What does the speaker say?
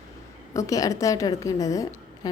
okay, അടുത്തതായിട്ട് എടുക്കേണ്ടത്